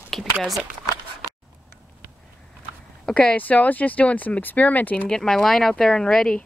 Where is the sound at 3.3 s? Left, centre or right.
Left.